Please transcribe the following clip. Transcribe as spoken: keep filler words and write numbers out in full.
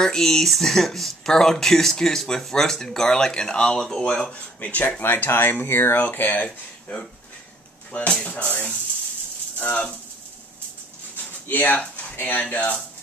East pearled couscous with roasted garlic and olive oil. Let me check my time here. Okay, I have plenty of time. Um, yeah, and uh,